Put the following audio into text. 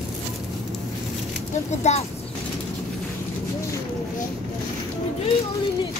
Look at that. Do you only need